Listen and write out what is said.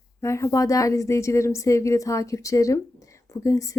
Merhaba değerli izleyicilerim, sevgili takipçilerim. Bugün